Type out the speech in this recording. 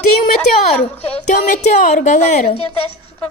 Tem um meteoro. Tem um meteoro, galera.